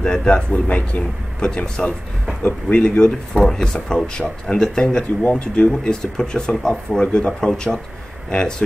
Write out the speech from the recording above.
that will make him put himself up really good for his approach shot. And the thing that you want to do is to put yourself up for a good approach shot, so